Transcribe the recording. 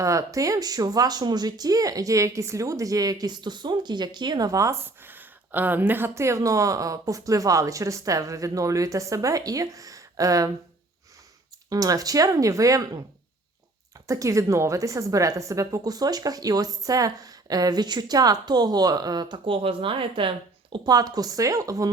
Тим, що в вашому житті є якісь люди, є якісь стосунки, які на вас негативно повпливали. Через те ви відновлюєте себе, і в червні ви таки відновитеся, зберете себе по кусочках, і ось це відчуття того такого, знаєте, упадку сил, воно.